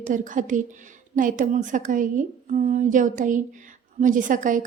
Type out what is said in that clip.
तर खातील, नाही तर मग सकाळी जेवता येईल. म्हणजे सकाळी.